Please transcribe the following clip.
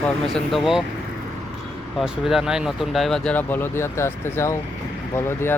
Information দেবো, অসুবিধা নাই। নতুন ড্রাইভার যারা বলদিয়াতে আসতে চাও, বলদিয়া।